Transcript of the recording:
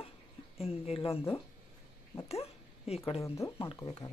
ಹಿಂಗೆ ಇಲ್ಲೊಂದು ಮತ್ತು ಈ ಕಡೆ ಒಂದು ಮಾಡ್ಕೋಬೇಕಾಗುತ್ತೆ.